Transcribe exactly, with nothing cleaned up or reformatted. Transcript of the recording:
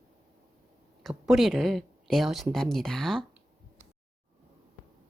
그 뿌리를 내어준답니다.